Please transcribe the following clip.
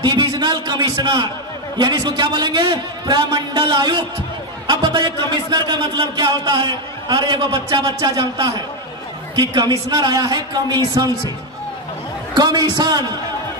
Divisional commissioner, यानी इसको क्या बोलेंगे? प्रमंडल आयुक्त। अब बताइए कमिश्नर का मतलब क्या होता है? अरे वो बच्चा बच्चा जानता है कि कमिश्नर आया है कमीशन से। कमीशन।